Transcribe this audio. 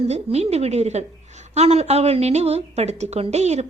மீண்டு விடுவீர்கள். ஆனால் அவர்கள் நினைவு படுத்திக் கொண்டே.